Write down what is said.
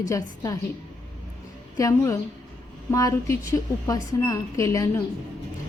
जास्त आहे. त्यामुळं मारुतीची उपासना केल्यानं.